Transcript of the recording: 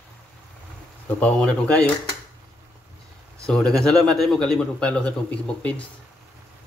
So pawang na itong kayo. So daghang salamat ay mo kalimot og follow sa atong Facebook page.